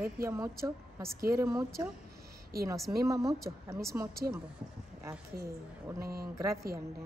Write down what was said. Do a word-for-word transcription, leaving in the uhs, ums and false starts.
Mucho, nos quiere mucho y nos mima mucho al mismo tiempo. Aquí, una gracia.